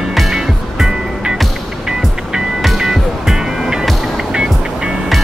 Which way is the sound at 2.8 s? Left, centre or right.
Centre.